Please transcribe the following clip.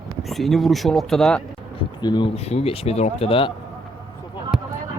Hüseyin'in vuruşu o noktada. Köklü'nün vuruşu geçmedi noktada.